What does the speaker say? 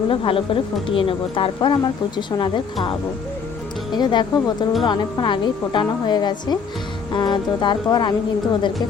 ভালো করে ফুটিয়ে নেব, তারপর আমার পুচু সোনাদের খাওয়াবো। এই যে দেখো বোতলগুলো অনেকক্ষণ আগেই ফোটানো হয়ে গেছে। তো তারপর আমি কিন্তু ওদেরকে